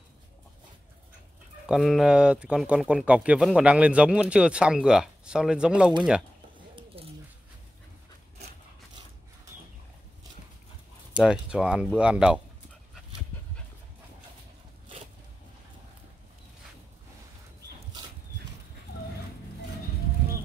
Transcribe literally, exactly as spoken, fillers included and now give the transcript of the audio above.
Con con con con cọc kia vẫn còn đang lên giống, vẫn chưa xong cơ à? Sao lên giống lâu quá nhỉ? Đây, cho ăn bữa ăn đầu.